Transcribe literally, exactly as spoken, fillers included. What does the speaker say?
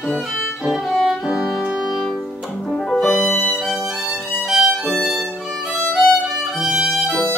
(no speech)